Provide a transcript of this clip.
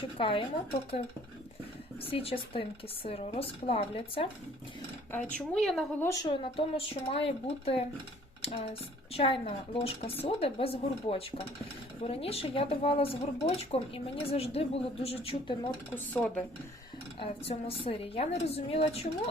Чекаємо, поки всі частинки сиру розплавляться. Чому я наголошую на тому, що має бути чайна ложка соди без горбочка? Бо раніше я давала з горбочком, і мені завжди було дуже чути нотку соди в цьому сирі. Я не розуміла чому.